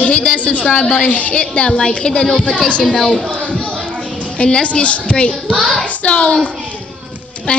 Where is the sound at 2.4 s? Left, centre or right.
Left.